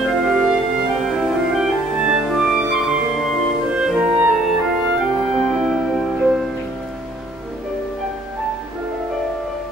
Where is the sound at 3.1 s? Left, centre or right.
Centre.